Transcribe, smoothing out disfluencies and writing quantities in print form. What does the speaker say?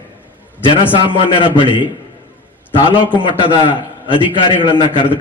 ಜನಸಾಮಾನ್ಯರ ಬಳಿ ತಾಲೂಕು ಮಟ್ಟದ ಅಧಿಕಾರಿಗಳನ್ನ ಕರೆದು.